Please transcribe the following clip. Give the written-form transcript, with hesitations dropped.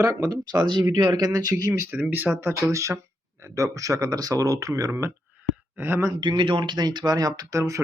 Bırakmadım. Sadece videoyu erkenden çekeyim istedim. Bir saat daha çalışacağım. Yani 4.30'a kadar sahura oturmuyorum ben. Hemen dün gece 12'den itibaren yaptıklarımı söyleyeyim.